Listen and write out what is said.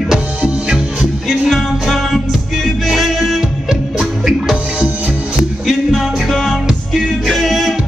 In our Thanksgiving, in our Thanksgiving.